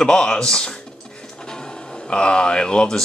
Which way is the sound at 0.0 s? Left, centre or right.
Centre.